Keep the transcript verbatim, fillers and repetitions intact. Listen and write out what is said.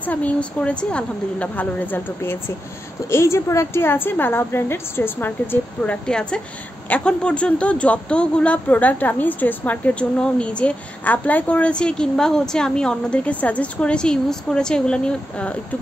আমি ইউজ করেছি, আলহামদুলিল্লাহ ভালো রেজাল্টও পেয়েছি। তো এই যে প্রোডাক্টটি আছে মেলা ব্র্যান্ডের স্ট্রেচ মার্কের যে প্রোডাক্টটি আছে, এখন পর্যন্ত যতগুলা প্রোডাক্ট আমি স্ট্রেচ মার্কের জন্য নিজে অ্যাপ্লাই করেছি কিংবা হচ্ছে আমি অন্যদেরকে সাজেস্ট করেছি, ইউজ করেছি, এগুলো নিয়ে একটু।